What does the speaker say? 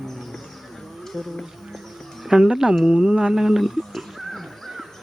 രണ്ടല്ല, മൂന്ന് നാലെണ്ണം കണ്ടുണ്ട്.